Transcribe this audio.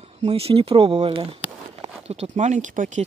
Мы еще не пробовали. Тут вот маленький пакетик.